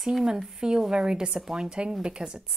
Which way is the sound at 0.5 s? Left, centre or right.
Centre.